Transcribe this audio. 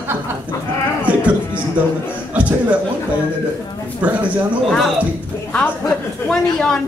Cookies and donuts. I tell you that one thing, that brownies I know are I'll put 20 on.